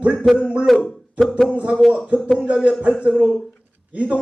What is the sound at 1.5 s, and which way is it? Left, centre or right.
Speech, right.